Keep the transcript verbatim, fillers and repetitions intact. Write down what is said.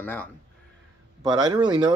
Mountain. But I didn't really know.